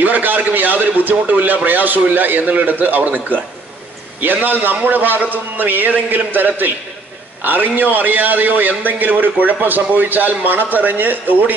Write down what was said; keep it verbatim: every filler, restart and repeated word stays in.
ഇവർക്കാർക്കും യാതൊരു ബുദ്ധിമുട്ടുമില്ല, പ്രയാസവുമില്ല എന്നുള്ളിടത്ത് അവർ നിൽക്കുകയാണ്. എന്നാൽ നമ്മുടെ ഭാഗത്തു നിന്നും ഏതെങ്കിലും തരത്തിൽ അറിഞ്ഞോ അറിയാതെയോ എന്തെങ്കിലും ഒരു കുഴപ്പം സംഭവിച്ചാൽ മണത്തറിഞ്ഞ് ഓടി.